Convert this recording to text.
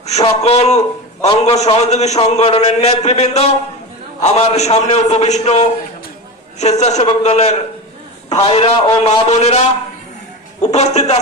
সকল অঙ্গ সহযোগী সংগঠনের নেতৃবৃন্দ, আমার সামনে উপবিষ্ট স্বেচ্ছাসেবক দলের ভাইরা ও মা বোনেরা উপস্থিত।